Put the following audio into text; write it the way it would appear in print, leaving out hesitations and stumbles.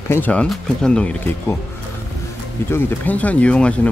펜션동 이렇게 있고, 이쪽이 이제 펜션 이용하시는